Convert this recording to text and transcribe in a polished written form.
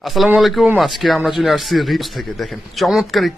আসসালামু আলাইকুম। আজকে আমরা চলে আসছি রিপস থেকে। দেখেন চমৎকার।